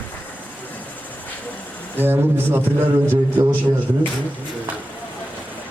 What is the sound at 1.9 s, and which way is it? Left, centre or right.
Speech, right.